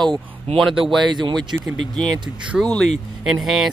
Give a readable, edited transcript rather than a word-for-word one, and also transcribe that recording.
One of the ways in which you can begin to truly enhance